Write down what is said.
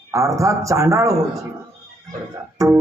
अर्थात चांडाळ होची. बरं का?